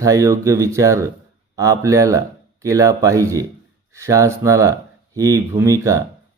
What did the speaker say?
योग्य विचार आपल्याला केला पाहिजे. शासनाला ही भूमिका.